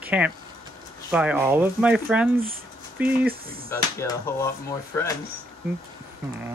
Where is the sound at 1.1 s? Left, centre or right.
Centre.